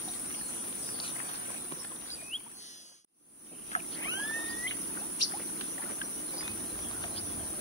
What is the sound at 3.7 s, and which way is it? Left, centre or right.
Boat, centre.